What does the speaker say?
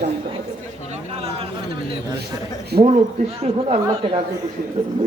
জানতে হবে। মূল উদ্দেশ্য হলো আল্লাহকে রাজি খুশির জন্য।